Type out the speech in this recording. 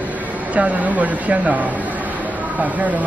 架子如果是偏的啊，反片的话。